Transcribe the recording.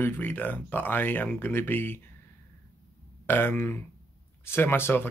Mood reader, but I am going to be setting myself a